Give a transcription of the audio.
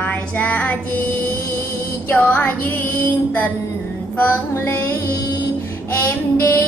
Ra chi cho duyên tình phân ly, em đi.